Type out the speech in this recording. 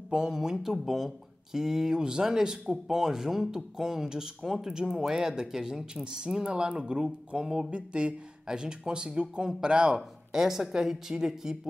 Cupom muito bom, que usando esse cupom junto com um desconto de moeda que a gente ensina lá no grupo como obter, a gente conseguiu comprar, ó, essa carretilha aqui por